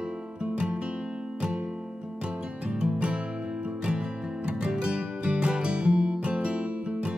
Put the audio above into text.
(no speech)